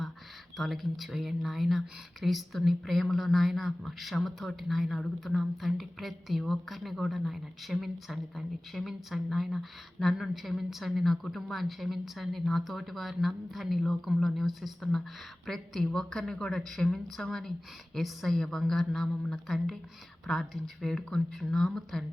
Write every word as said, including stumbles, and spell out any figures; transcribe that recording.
తొలగించి వేయండి నాయన. క్రీస్తుని ప్రేమలో నాయన క్షమతోటి నాయన అడుగుతున్నాం తండ్రి. ప్రతి ఒక్కరిని కూడా నాయన క్షమించండి తండ్రి, క్షమించండి నాయన. నన్ను క్షమించండి, నా కుటుంబాన్ని క్షమించండి, నా తోటి వారిని అందరినీ లోకంలో నివసిస్తున్న ప్రతి ఒక్కరిని కూడా క్షమించమని యేసయ్య బంగారు నామమున తండ్రి ప్రార్థించి వేడుకొనుచున్నాము తండ్రి.